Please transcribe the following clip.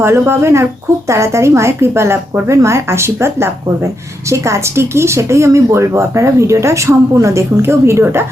ফলও পাবেন আর খুব তাড়াতাড়ি মায়ের কৃপা লাভ করবেন, মায়ের আশীর্বাদ লাভ করবেন। সেই কাজটি কি সেটাই আমি বলবো। আপনারা ভিডিওটা সম্পূর্ণ দেখুন, কেউ ভিডিওটা